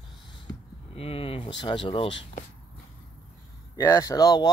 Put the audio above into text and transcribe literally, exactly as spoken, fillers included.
Mm, what size are those? Yes, hello.